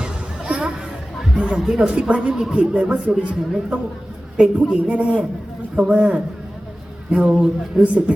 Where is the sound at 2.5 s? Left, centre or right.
Right.